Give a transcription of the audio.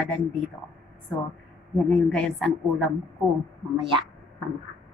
Dito. So, yan ngayon guys ang ulam ko mamaya.